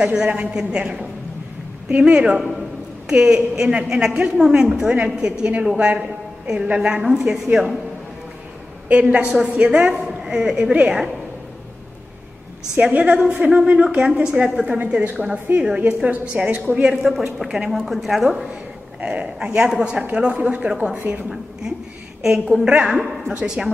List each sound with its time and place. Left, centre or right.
0.1 s a woman's voice: centre
8.8 s a woman's voice: right
12.8 s a woman's voice: right
17.2 s a woman's voice: centre
18.5 s a man's voice: right